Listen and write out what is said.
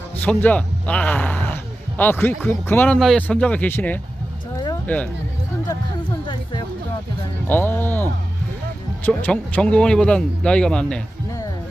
손자. 그만한 나이에 손자가 계시네. 저요? 예. 손자 큰 손자 있어요. 고등학교 다니는. 정도원이보단 나이가 많네. 네.